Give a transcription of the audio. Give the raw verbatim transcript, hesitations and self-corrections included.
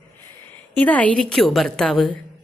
ഇതായിരിക്കുമോ ഭർത്താവ്?